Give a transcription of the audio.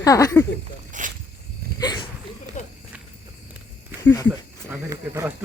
हा. असं अमेरिकेचा.